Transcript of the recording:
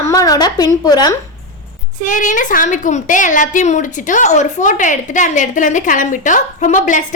அம்மனோட பின்புறம். சரின்னு சாமி கும்பிட்டு எல்லாத்தையும் முடிச்சுட்டு ஒரு ஃபோட்டோ எடுத்துட்டு அந்த இடத்துல இருந்து கிளம்பிட்டோம். ரொம்ப பிளஸ்டாக.